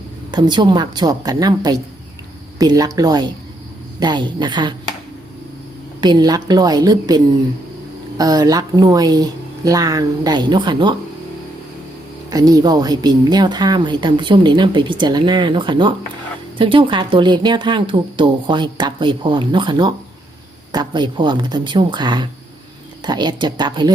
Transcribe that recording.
ท่านผู้ชมมักชอบก็นำไปเป็นหลักร้อยได้นะคะ เป็นหลักร้อยหรือเป็นหลักหน่วยล่างได้เนาะค่ะเนาะ อันนี้เว้าให้เป็นแนวทางให้ท่านผู้ชมได้นำไปพิจารณาเนาะค่ะเนาะ ท่านผู้ชมคะ ตัวเลขแนวทางทุกโตขอให้กลับไว้พร้อมเนาะค่ะเนาะ กลับไว้พร้อมค่ะท่านผู้ชมค่ะ ถ้าแอดจะกลับให้เลย